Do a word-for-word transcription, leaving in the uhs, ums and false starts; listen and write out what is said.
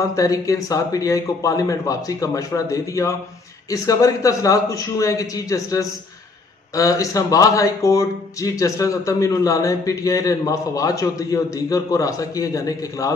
Tehreek Insaf P T I को parliament वापसी का मशवरा दे दिया। इस खबर की तफसीलात कुछ यूँ है कि chief justice Islamabad high court chief justice Athar Minallah ने P T I रहनुमा फवाद चौधरी और दीगर को हरासां किए जाने के खिलाफ।